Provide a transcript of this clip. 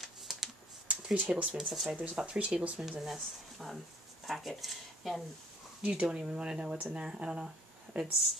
3 tablespoons, that's right. There's about 3 tablespoons in this packet, and you don't even want to know what's in there. I don't know. It's